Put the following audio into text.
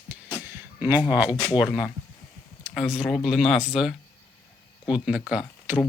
Нога упорна зроблена з кутника. Труба.